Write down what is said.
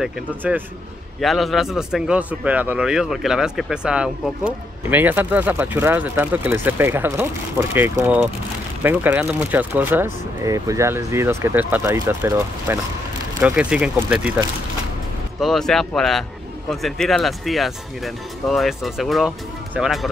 Entonces ya los brazos los tengo súper adoloridos porque la verdad es que pesa un poco. Y miren, ya están todas apachurradas de tanto que les he pegado, porque como vengo cargando muchas cosas, pues ya les di dos que tres pataditas, pero bueno, creo que siguen completitas. Todo sea para consentir a las tías, miren, todo esto, seguro se van a acordar.